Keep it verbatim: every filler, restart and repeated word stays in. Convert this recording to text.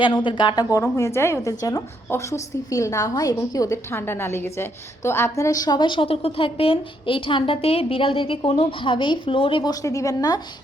যেন ওদের গাটা গরম হয়ে যায়, ওদের যেন অস্বস্তি ফিল না হয় এবং কি ওদের ঠান্ডা না লেগে যায়। তো আপনারা সবাই সতর্ক থাকবেন, এই ঠান্ডাতে বিড়ালদেরকে কোনোভাবেই ফ্লোরে বসতে দিবেন না।